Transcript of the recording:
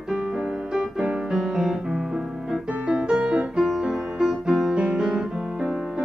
(no speech)